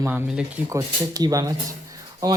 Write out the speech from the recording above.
মা মিলে কি করছে, কি বানাচ্ছে? ও।